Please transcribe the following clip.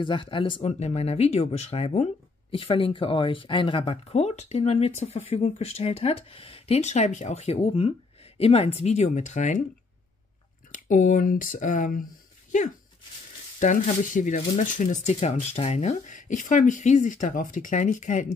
Gesagt, alles unten in meiner Videobeschreibung. Ich verlinke euch einen Rabattcode, den man mir zur Verfügung gestellt hat. Den schreibe ich auch hier oben immer ins Video mit rein. Und ja, dann habe ich hier wieder wunderschöne Sticker und Steine. Ich freue mich riesig darauf, die Kleinigkeiten